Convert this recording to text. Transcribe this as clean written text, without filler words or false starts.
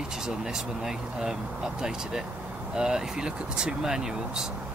Features on this when they updated it. If you look at the two manuals,